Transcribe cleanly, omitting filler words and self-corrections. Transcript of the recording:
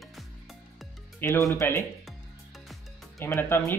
එළවලු පැලේ එහෙම නැත්නම්.